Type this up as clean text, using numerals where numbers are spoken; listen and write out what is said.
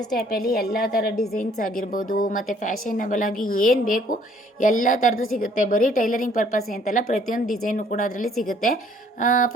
ಆ್ಯಪಲ್ಲಿ ಎಲ್ಲ ಥರ ಡಿಸೈನ್ಸ್ ಆಗಿರ್ಬೋದು ಮತ್ತು ಫ್ಯಾಷನಬಲ್ ಆಗಿ ಏನು ಬೇಕು ಎಲ್ಲ ಥರದ್ದು ಸಿಗುತ್ತೆ. ಬರೀ ಟೈಲರಿಂಗ್ ಪರ್ಪಸ್ ಅಂತಲ್ಲ, ಪ್ರತಿಯೊಂದು ಡಿಸೈನು ಕೂಡ ಅದರಲ್ಲಿ ಸಿಗುತ್ತೆ.